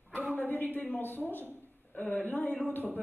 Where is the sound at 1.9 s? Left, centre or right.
Left.